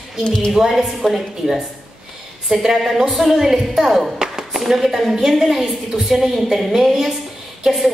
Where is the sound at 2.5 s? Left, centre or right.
Centre.